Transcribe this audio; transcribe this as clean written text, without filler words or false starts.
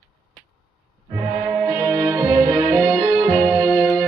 (no speech)